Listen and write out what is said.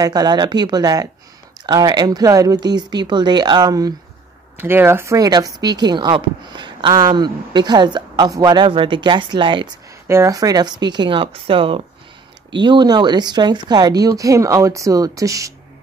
Like a lot of people that are employed with these people, they're afraid of speaking up because of whatever, the gaslight. They're afraid of speaking up. So, you know, with the Strength card, you came out to